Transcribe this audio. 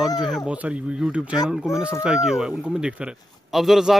जो है बहुत सारी यूट्यूब चैनल, उनको मैंने सब्सक्राइब किया हुआ है, उनको मैं देखता रहता हूँ। Abdul Razzaq.